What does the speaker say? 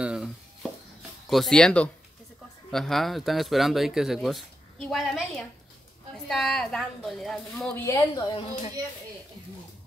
Cociendo. Ajá, están esperando ahí que se cosa. Igual Amelia. Está dándole, moviendo.